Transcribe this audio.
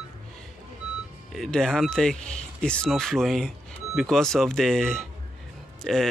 The Hamtech is not flowing because of the.